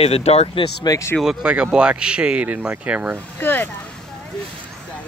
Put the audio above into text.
Hey, the darkness makes you look like a black shade in my camera. Good.